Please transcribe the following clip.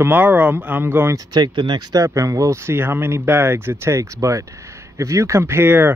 Tomorrow I'm going to take the next step and we'll see how many bags it takes. But if you compare